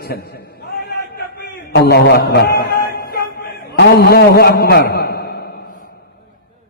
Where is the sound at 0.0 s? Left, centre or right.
Left.